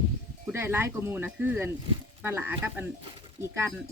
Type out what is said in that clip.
ผู้ได้ไล่กว่าหมู่นะคืออันปลาหลากับอันอีกัน